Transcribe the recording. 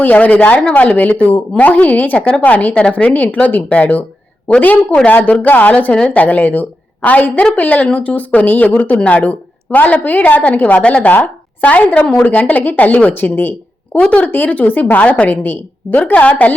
ఎవరి దారిన వాళ్ళు వెళుతూ మోహినిని చక్రపాణి తన ఫ్రెండ్ ఇంట్లో దింపాడు. ఉదయం కూడా దుర్గా ఆలోచనలు తగలేదు. ఆ ఇద్దరు పిల్లలను చూసుకొని ఎగురుతున్నాడు. వాళ్ళ పీడ తనకి వదలదా? సాయంత్రం 3 గంటలకి తల్లి వచ్చింది. కూతురు తీరు చూసి బాధపడింది. దుర్గా తల్లి.